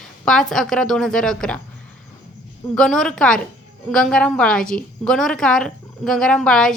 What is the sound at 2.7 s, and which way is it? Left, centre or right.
A woman's voice, centre.